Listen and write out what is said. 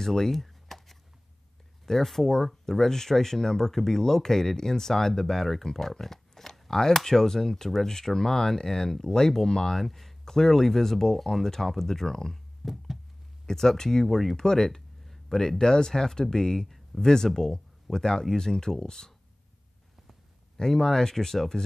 Easily. Therefore, the registration number could be located inside the battery compartment. I have chosen to register mine and label mine clearly visible on the top of the drone. It's up to you where you put it, but it does have to be visible without using tools. Now you might ask yourself, is